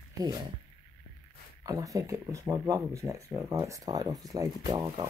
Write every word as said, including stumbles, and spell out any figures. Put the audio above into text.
Here, and I think it was my brother was next to me, it started off as Lady Gaga.